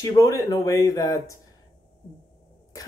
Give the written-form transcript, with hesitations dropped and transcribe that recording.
She wrote it in a way that